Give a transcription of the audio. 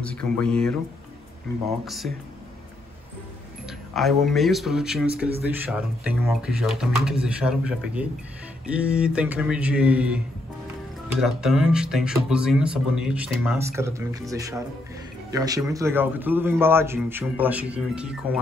Temos aqui um banheiro, um boxer. Ah, eu amei os produtinhos que eles deixaram. Tem um álcool gel também que eles deixaram, que eu já peguei. E tem creme de hidratante, tem shampoozinho, sabonete, tem máscara também que eles deixaram. Eu achei muito legal que tudo vem embaladinho. Tinha um plastiquinho aqui com